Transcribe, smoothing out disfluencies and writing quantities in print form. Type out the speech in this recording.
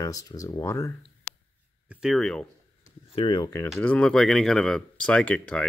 Was it water? Ethereal. Ethereal cast. It doesn't look like any kind of a psychic type.